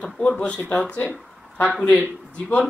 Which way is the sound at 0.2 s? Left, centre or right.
Left.